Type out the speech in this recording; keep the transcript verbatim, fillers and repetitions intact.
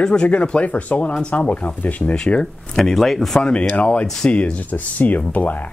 Here's what you're gonna play for solo and ensemble competition this year. And he'd lay it in front of me, and all I'd see is just a sea of black.